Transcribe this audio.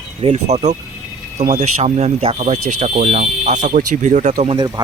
Rail ফটক তোমাদের সামনে আমি দেখাবার চেষ্টা করলাম। আশা করছি ভিডিওটা তোমাদের ভালো।